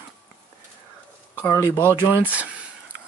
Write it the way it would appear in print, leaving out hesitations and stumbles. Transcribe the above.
Carli ball joints.